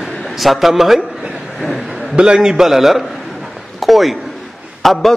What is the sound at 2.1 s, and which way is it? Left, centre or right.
A man's voice, centre.